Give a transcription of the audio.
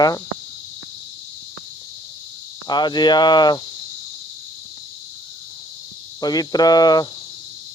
आज या पवित्र.